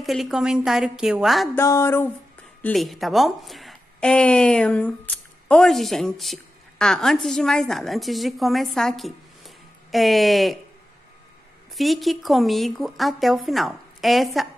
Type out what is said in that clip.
Aquele comentário que eu adoro ler, tá bom? Hoje, gente, antes de mais nada, antes de começar aqui, fique comigo até o final. Essa